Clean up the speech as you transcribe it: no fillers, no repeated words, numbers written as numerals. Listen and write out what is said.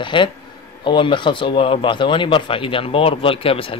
تحت. أول ما يخلص أول 4 ثواني برفع ايدي عن ال power، بضل كابس على.